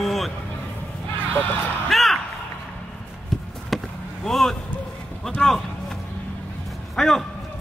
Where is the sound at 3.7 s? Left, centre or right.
Centre.